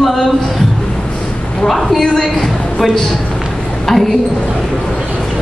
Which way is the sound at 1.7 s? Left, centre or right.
Centre.